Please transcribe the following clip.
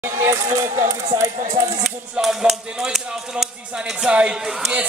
Im ersten Durchgang die Zeit von 20 Sekunden schlagen konnte. 1998 seine Zeit. Jetzt.